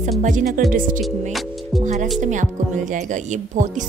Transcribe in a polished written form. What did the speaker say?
Sambhajinagar district में, महाराष्ट्र में आपको मिल जाएगा। ये बहुत ही